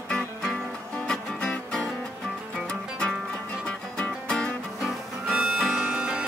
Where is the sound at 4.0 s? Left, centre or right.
Centre.